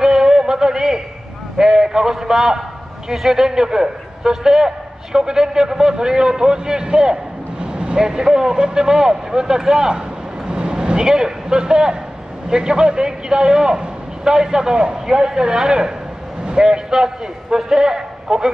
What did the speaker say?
をまさに、鹿児島九州電力、そして四国電力もそれを踏襲して、事故が起こっても自分たちは逃げる。そして結局は電気代を被災者と被害者である、人たち、そして国民。